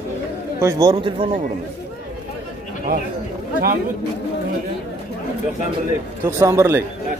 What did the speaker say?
Xo'sh, bormi telefon nomerimiz? 91lik. 91lik.